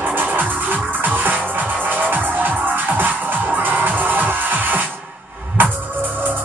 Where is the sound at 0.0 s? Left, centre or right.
Right.